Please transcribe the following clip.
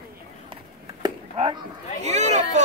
Beautiful.